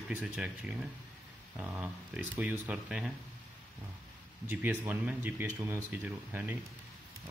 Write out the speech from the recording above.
Switch है actually में, तो इसको यूज़ करते हैं GPS 1 में, GPS 2 में उसकी ज़रूरत है नहीं।